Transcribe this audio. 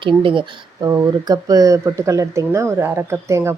கிண்டுங்க. ஒரு கப்பு பொட்டுக்கடலை எடுத்திங்கன்னா ஒரு அரை கப் தேங்காய்.